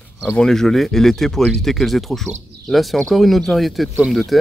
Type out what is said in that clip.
Avant les gelées et l'été pour éviter qu'elles aient trop chaud. Là, c'est encore une autre variété de pommes de terre.